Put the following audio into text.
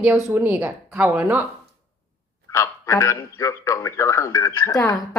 เดียวศูนย์นี่ก็เข้าแล้วเนาะ ครับเดินยกตรงนี้กำลังเดิน จ้า